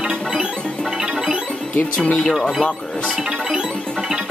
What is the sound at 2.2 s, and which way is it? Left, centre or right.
Speech, centre.